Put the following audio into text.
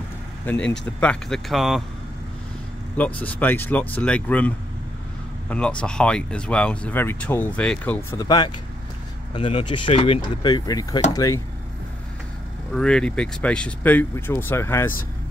Then into the back of the car, lots of space, lots of legroom, and lots of height as well. It's a very tall vehicle for the back. And then I'll just show you into the boot really quickly. A really big spacious boot, which also has